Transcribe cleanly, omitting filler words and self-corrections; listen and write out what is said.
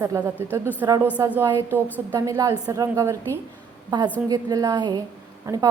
जातो. तर दुसरा डोसा जो आहे तो सुद्धा मी लालसर रंगावरती भाजून घेतलेला आहे आणि.